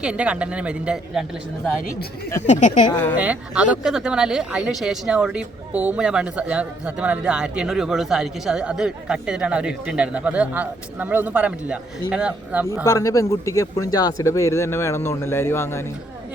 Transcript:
എന്റെ കണ്ടന്റിന് ഇതിന്റെ 2 ലക്ഷത്തിന് സാരി. അതൊക്കെ സത്യം പറഞ്ഞാൽ അതിന് ശേഷം ഞാൻ ഓൾറെഡി പോകുമ്പോൾ ഞാൻ പറഞ്ഞു, ഞാൻ സത്യം പറഞ്ഞാൽ ഇത് 1800 രൂപയുള്ള സാരിക്ക്. പക്ഷെ അത് കട്ട് ചെയ്തിട്ടാണ് അവർ ഇട്ടിട്ടുണ്ടായിരുന്നത്. അപ്പോൾ അത് നമ്മളൊന്നും പറയാൻ പറ്റില്ല. കാരണം ഈ പറഞ്ഞ പെൺകുട്ടിക്ക് എപ്പോഴും ജാസിയുടെ പേര് തന്നെ വേണം തോന്നുന്നില്ല അരി വാങ്ങാൻ.